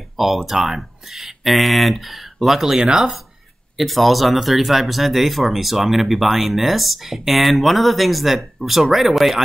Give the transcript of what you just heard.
all the time. And luckily enough, it falls on the 35% day for me. So I'm going to be buying this. And one of the things that, so right away,